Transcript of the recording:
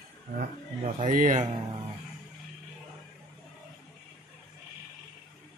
Đó, chúng ta thấy.